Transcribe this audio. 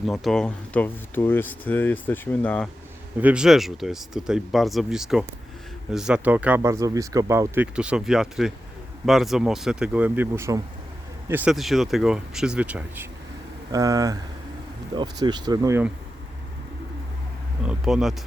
No to tu jesteśmy na wybrzeżu. To jest tutaj bardzo blisko zatoka, bardzo blisko Bałtyk. Tu są wiatry bardzo mocne. Te gołębie muszą niestety się do tego przyzwyczaić. Wdowcy już trenują ponad.